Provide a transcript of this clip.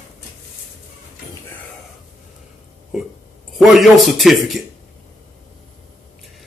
Where your certificate?